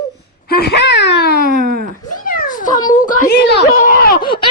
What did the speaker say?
Ha ha. Stumble Guys. Nila.